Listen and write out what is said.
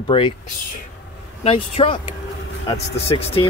Brakes. Nice truck. That's the 16.